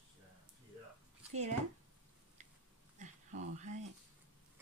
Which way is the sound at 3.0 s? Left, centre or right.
Centre.